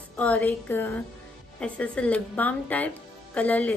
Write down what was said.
और एक ऐसे ऐसे lip balm type colour.